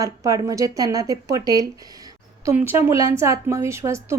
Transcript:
पाड, म्हणजे त्यांना ते पटेल. तुमच्या मुलांचा आत्मविश्वास.